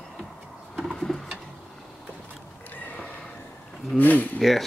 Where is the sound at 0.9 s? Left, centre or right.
Centre.